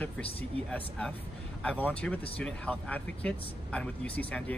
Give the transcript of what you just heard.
For CESF. I volunteered with the Student Health Advocates and with UC San Diego.